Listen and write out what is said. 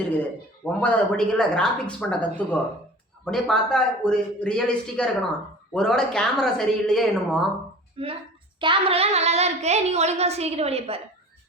இருக்குது. 9வது படிக்கல கிராஃபிக்ஸ் பண்ண கற்றுக்கோ. அப்படியே பார்த்தா ஒரு ரியலிஸ்டிக்காக இருக்கணும். ஒருவேளை கேமரா சரியில்லையோ என்னமோ. கேமராலாம் நல்லா தான் இருக்கு. நீ ஒழுங்கா சிரிக்கிற வழியை பாரு.